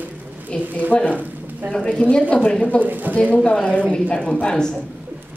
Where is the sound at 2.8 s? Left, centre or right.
Right.